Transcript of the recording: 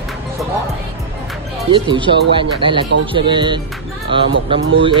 Sport. Giới thiệu sơ qua nha, đây là con CB 150.